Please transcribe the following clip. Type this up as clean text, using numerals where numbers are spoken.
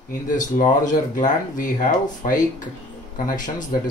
In this larger gland we have five connections, that